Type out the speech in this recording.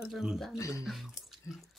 Ramadan.